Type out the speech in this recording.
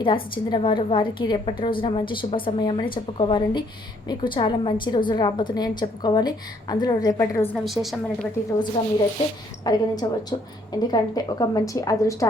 ఈ రాశి చెందిన వారు వారికి రేపటి రోజున మంచి శుభ సమయం అని చెప్పుకోవాలండి. మీకు చాలా మంచి రోజులు రాబోతున్నాయని చెప్పుకోవాలి. అందులో రేపటి రోజున విశేషమైనటువంటి రోజుగా మీరైతే పరిగణించవచ్చు. ఎందుకంటే ఒక మంచి అదృష్ట.